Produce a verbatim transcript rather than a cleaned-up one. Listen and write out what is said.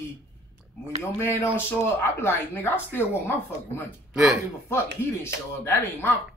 When your man don't show up, I be like, nigga, I still want my fucking money. Yeah. I don't give a fuck. He didn't show up. That ain't my.